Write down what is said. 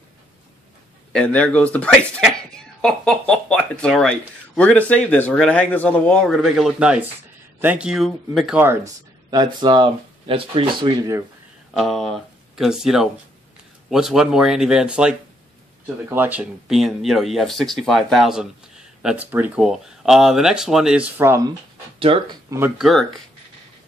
And there goes the price tag. It's all right. We're going to save this. We're going to hang this on the wall. We're going to make it look nice. Thank you, McCards. That's pretty sweet of you. Because, you know, what's one more Andy Van Slyke to the collection? Being, you know, you have 65,000. That's pretty cool. The next one is from Dirk McGurk.